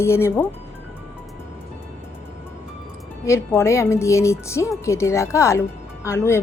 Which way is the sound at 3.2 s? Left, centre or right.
Centre.